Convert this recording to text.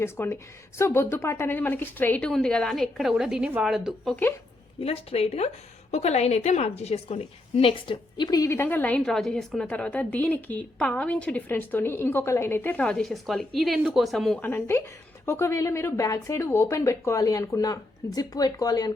చేసుకోండి. సో బొద్దు పాట అనేది మనకి స్ట్రైట్గా ఉంది కదా అని ఎక్కడ కూడా దీన్ని వాడద్దు. ఓకే, ఇలా స్ట్రైట్గా ఒక లైన్ అయితే మార్క్ చేసేసుకోండి. నెక్స్ట్ ఇప్పుడు ఈ విధంగా లైన్ డ్రా చేసేసుకున్న తర్వాత దీనికి పావించు డిఫరెన్స్తోని ఇంకొక లైన్ అయితే డ్రా చేసేసుకోవాలి. ఇది ఎందుకోసము అని అంటే ఒకవేళ మీరు back side open పెట్టుకోవాలి అనుకున్నా, జిప్ పెట్టుకోవాలి.